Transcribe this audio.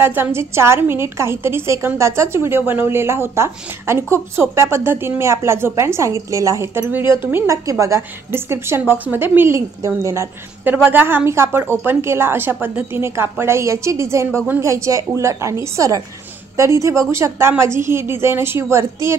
म्हणजे 4 मिनिट काहीतरी सेकंदाचाच व्हिडिओ बनवलेला होता आणि खूप सोप्या पद्धतीने मी हा प्लाझो पॅन्ट सांगितलेला आहे. तर व्हिडिओ तुम्ही नक्की बघा, डिस्क्रिप्शन बॉक्समध्ये मी लिंक देऊन देणार. तर बघा, हा मी कापड ओपन केला, अशा पद्धतीने कापड आहे. याची डिझाईन बघून घ्यायची आहे उलट आणि सरळ. तर इथे बघू शकता माझी ही डिझाईन अशी वरती.